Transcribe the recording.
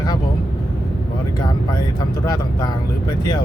นะครับผม บริการไปทำธุระต่างๆ หรือไปเที่ยว